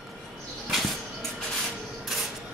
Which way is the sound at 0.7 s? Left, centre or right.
Centre.